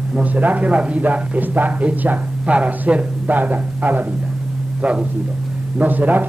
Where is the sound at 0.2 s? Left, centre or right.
Right.